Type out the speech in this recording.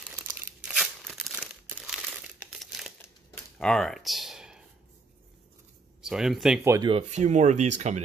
All right. So I am thankful I do have a few more of these coming